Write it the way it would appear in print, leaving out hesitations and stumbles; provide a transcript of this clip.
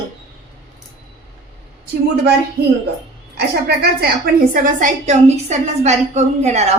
चिमूटभर हिंग. अशा प्रकारचे आपण हे सगळं साहित्य मिक्सरलाच बारीक करून घेणार आहोत.